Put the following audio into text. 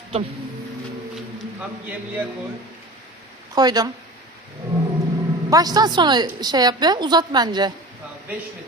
Tuttum. Tam gemliğe koy. Koydum. Baştan sona şey yap ya, uzat bence. Tamam, 5 metre.